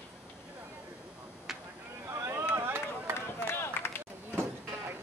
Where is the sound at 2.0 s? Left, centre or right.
Right.